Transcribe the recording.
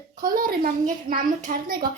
Kolory mam, nie mam czarnego.